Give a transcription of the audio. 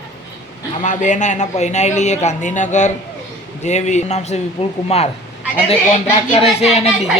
આમાં બેન એના પૈનાયેલી એ ગાંધીનગર, જે નામ છે વિપુલ કુમાર, અને તે કોન્ટ્રાક્ટ કરે છે અને ડીજે.